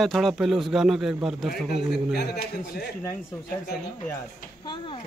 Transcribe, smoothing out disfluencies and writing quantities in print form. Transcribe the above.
थोड़ा पहले उस गाना का एक बार दर्शकों को गुनगुनाइए। 369 सुसाइड सब ना याद। हाँ।